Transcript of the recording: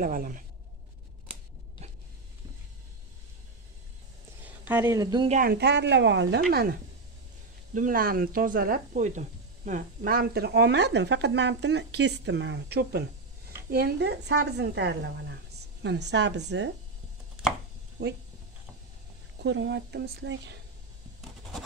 Olaman. Qaranglar, dungani tayyorlab oldim mana. Dumlarni tozalab qo'ydim. Mana mamtini olmadim, faqat mamtini kesdim, mana cho'pini. Endi sabzini tayyorlab olamiz. Mana sabzi. Voy. Ko'rinyaptimi sizlarga?